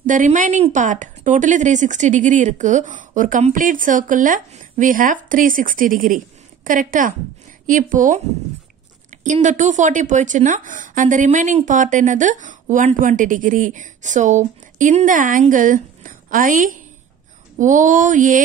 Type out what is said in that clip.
The remaining part totally 360 degree இருக்கு. ஒரு complete சர்க்கிளில் we have 360 degree, கரெக்டா? இப்போ இந்த 240 போயிடுச்சுன்னா அந்த ரிமைனிங் பார்ட் என்னது? 120 degree. So இந்த ஆங்கிள் IOA.